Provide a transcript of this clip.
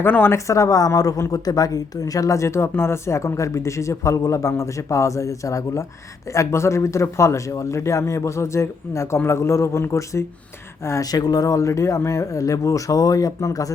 এখনও অনেক চারা বা আমার রোপণ করতে বাকি। তো ইনশাল্লাহ যেহেতু আপনার আছে এখনকার বিদেশি যে ফলগুলো বাংলাদেশে পাওয়া যায়, যে চারাগুলো, তো এক বছরের ভিতরে ফল আসে। অলরেডি আমি এবছর যে কমলাগুলো রোপণ করছি সেগুলোরও অলরেডি আমি লেবু সহই আপনার গাছে।